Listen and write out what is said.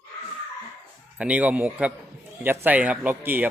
คันนี้ก็หมกครับ ยัดไส้ครับล็อกกี้ครับ